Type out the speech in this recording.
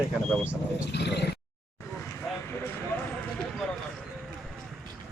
এখানে ব্যবস্থা নেওয়া হচ্ছে।